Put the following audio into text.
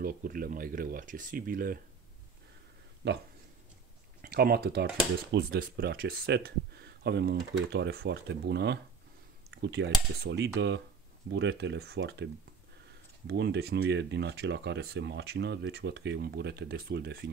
Locurile mai greu accesibile. Da. Cam atât ar fi de spus despre acest set. Avem o încuietoare foarte bună, cutia este solidă, buretele foarte bun, deci nu e din acela care se macină, deci văd că e un burete destul de fin.